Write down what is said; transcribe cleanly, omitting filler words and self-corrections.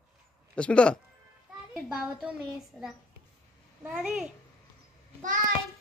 Rasmita. భవతు మే సదా. దాది బాయ్.